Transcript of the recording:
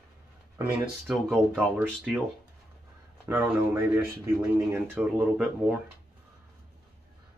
I mean, it's still gold dollar steel. And I don't know, maybe I should be leaning into it a little bit more.